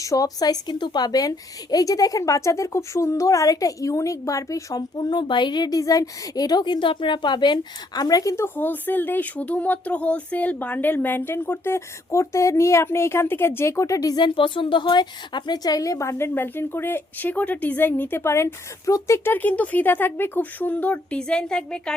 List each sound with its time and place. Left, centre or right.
0.0 s a woman's voice: left
8.4 s speech: left
14.2 s a woman's voice: left
19.3 s speech: left